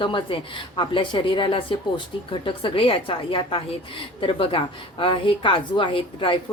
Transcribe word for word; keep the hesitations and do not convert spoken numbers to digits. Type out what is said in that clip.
उत्तमच आहे. आपल्या शरीराला असे पौष्टिक घटक सगळे याच्या यात आहेत. तर बघा, हे काजू आहेत, ड्रायफ्रूट.